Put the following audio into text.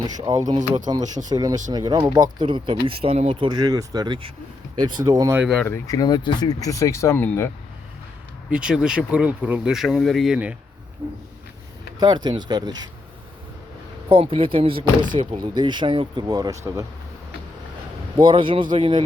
Aldığımız vatandaşın söylemesine göre ama baktırdık tabii. 3 tane motorcuya gösterdik. Hepsi de onay verdi. Kilometresi 380 binde. İçi dışı pırıl pırıl. Döşemeleri yeni. Tertemiz kardeşim. Komple temizlik burası yapıldı. Değişen yoktur bu araçta da. Bu aracımız da yine